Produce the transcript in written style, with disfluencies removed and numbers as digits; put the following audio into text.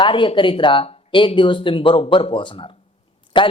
कार्य करीत राहा, एक दिवस तुम्ही बरोबर पोहोचणार. काय?